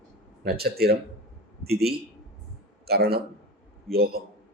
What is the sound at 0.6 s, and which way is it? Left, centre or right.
Speech, right.